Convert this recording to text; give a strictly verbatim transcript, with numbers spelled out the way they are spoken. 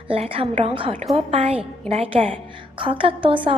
และคำร้องขอทั่วไป ได้แก่ ขอกักตัวส